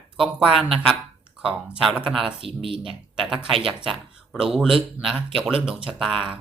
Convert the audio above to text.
กว้างๆนะครับของชาวลัคนาราศีมีนเนี่ยแต่ถ้าใครอยากจะรู้ลึกนะเกี่ยวกับเรื่องดวงชะตา